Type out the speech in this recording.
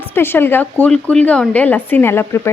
స్పెషల్గా కూల్ కూల్గా ఉండే లస్సీని ఎలా ప్రిపేర్